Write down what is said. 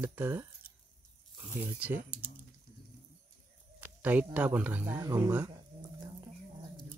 அடுத்ததை இப்படி வச்சு டைட்டாக பண்ணுறாங்க ரொம்ப.